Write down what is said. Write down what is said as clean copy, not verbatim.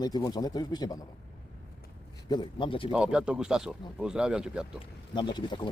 Donaty włączone, to już byś nie banował. Piotrek, mam dla ciebie O, Piatto Gustaso. Pozdrawiam cię, Piatto. Mam dla ciebie taką